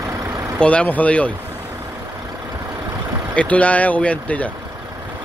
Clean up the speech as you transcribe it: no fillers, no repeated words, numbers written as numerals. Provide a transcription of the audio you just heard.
Podemos salir hoy. Esto ya es agobiante ya.